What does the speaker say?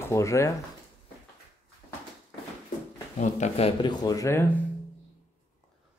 Прихожая. Вот такая прихожая.